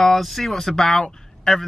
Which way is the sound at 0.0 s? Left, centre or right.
Centre.